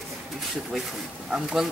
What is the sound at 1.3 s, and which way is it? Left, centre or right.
Speech, centre.